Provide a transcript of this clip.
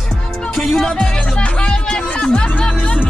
Can you not pay that little boy?